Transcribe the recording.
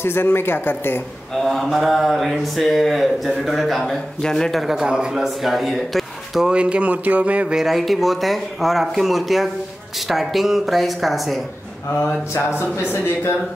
Season में क्या करते हैं? हमारा रेंट से जनरेटर का काम है। जनरेटर का काम है। प्लस गाड़ी है। तो इनके मूर्तियों में वेराइटी बहुत है। और आपकी मूर्तियाँ स्टार्टिंग प्राइस कहाँ से है? 400 रुपये से लेकर।